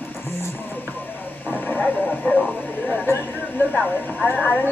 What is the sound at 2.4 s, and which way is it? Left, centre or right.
Speech, centre.